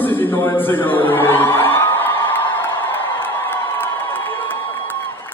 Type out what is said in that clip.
In die 90er, oder?